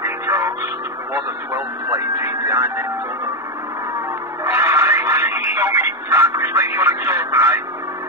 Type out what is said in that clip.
Details. There was a 12-plate GTI next summer. Alright, show me that, just make sure it's right.